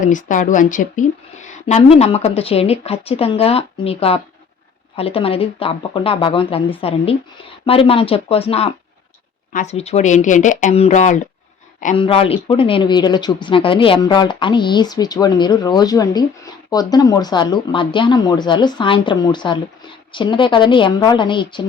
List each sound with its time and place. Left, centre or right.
0.0 s a woman's voice: left